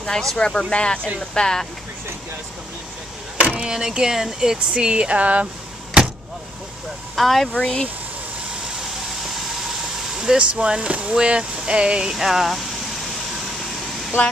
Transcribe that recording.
Nice rubber mat in the back. And again, it's the ivory, this one with a black.